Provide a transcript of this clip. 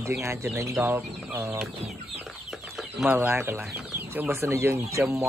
យើងអាចចំណេញដល់1ដុល្លារកន្លះ។ អញ្ចឹងបើសិនជាយើងចិញ្ចឹម។